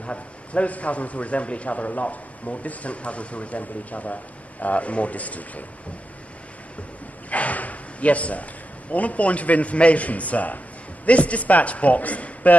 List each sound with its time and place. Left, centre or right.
0.0 s a man's voice: left
7.2 s snort: left
8.9 s a man's voice: left